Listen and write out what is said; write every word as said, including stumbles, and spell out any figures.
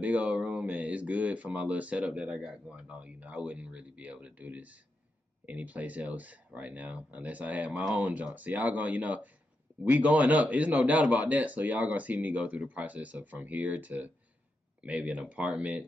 Big old room, and it's good for my little setup that I got going on. You know, I wouldn't really be able to do this anyplace else right now unless I had my own junk. So y'all gonna, you know, we going up. There's no doubt about that. So y'all gonna see me go through the process of from here to maybe an apartment.